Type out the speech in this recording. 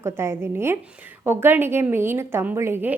ಹಾಕೋತಾ ಇದ್ದೀನಿ. ಒಗ್ಗರಣೆಗೆ ಮೇಯ್ನ್ ತಂಬುಳಿಗೆ.